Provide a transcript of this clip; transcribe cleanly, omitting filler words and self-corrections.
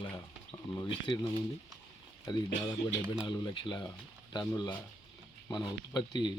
విస్తీర్ణం ఉంది. అది దాదాపుగా 74 లక్షల టన్నుల మన ఉత్పత్తి.